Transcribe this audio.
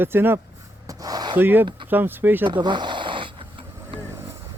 That's enough. So you have some space at the back.